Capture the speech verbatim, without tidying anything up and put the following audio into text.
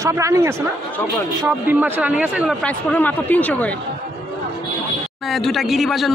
সব রানিং আছে না? সব ডিম বাচ্চা রানিং আছে। এগুলো প্রাইস পড়বে মাত্র তিনশো করে। দুইটা গিরিবাজার।